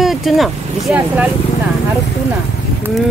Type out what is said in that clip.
Tuna di sini. Ya, selalu tuna, harus tuna.